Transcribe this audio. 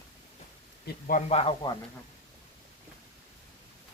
ปิดบอลวาล์วก่อนนะครับ